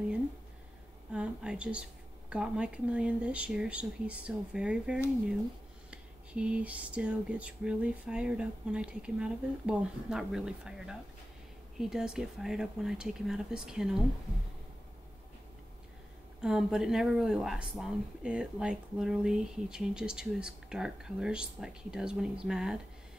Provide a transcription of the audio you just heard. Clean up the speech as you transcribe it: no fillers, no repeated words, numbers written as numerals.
I just got my chameleon this year, so he's still very, very new. He still gets really fired up when I take him out of it. Well, not really fired up. He does get fired up when I take him out of his kennel. But it never really lasts long. It, like, literally, he changes to his dark colors like he does when he's mad.